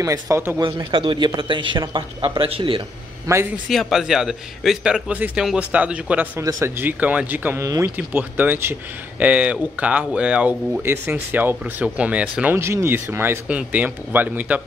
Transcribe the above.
Mas falta algumas mercadorias para estar enchendo a prateleira. Mas em si, rapaziada, eu espero que vocês tenham gostado de coração dessa dica. É uma dica muito importante. O carro é algo essencial para o seu comércio, não de início, mas com o tempo vale muito a